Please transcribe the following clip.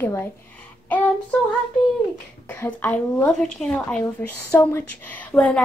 Giveaway. And I'm so happy because I love her channel. I love her so much. When